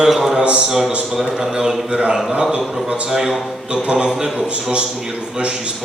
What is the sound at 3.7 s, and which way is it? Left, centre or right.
A man's voice, right.